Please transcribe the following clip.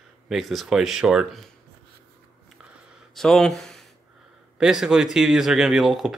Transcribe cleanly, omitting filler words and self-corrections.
Make this quite short. So basically, TVs are going to be local.